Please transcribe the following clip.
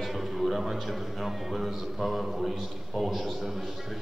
100 кг, четвъртфинал победа за Павел Волински, Полша. Следваща.